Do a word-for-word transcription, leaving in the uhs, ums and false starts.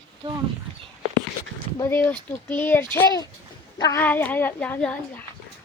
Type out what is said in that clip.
ત્રણ બધી વસ્તુ ક્લિયર છે. આ આ, આ, આ, આ.